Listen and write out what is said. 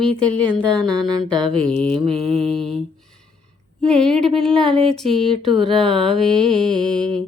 తెలియందానంటావేమే, లేడి పిల్ల లేచి ఇటు రావే.